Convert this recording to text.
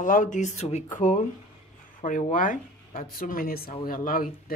Allow this to be cool for a while. About 2 minutes, I will allow it.